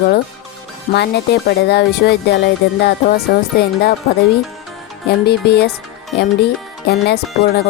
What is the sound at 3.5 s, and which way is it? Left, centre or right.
Speech, left.